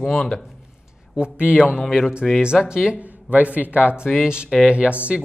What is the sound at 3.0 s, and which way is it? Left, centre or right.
Speech, right.